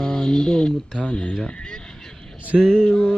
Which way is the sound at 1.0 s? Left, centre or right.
Left.